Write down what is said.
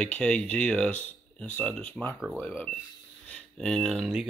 KGus inside this microwave oven. And you